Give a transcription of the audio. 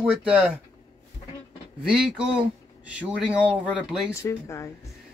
With the vehicle shooting all over the place. Two guys.